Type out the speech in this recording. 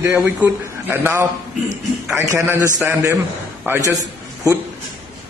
They are very good. And now I can understand them. I just put.